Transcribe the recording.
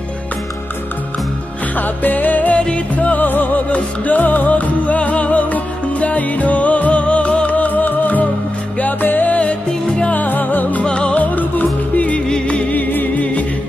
Hape ditodos do tu au dainang, gabe tinggal ma orbuk i.